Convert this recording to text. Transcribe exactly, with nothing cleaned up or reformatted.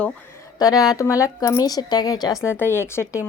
तर तुम्हाला कमी शिट्ट्या घ्यायच्या असल्या तर एक शिट्टी.